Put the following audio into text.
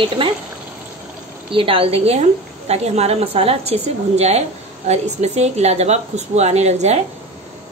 Plate में ये डाल देंगे हम, ताकि हमारा मसाला अच्छे से भुन जाए और इसमें से एक लाजवाब खुशबू आने लग जाए।